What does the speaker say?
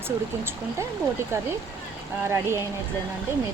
ఉడికించుకుంటే బోటి curry ready అయినట్లేనండి. మీరు.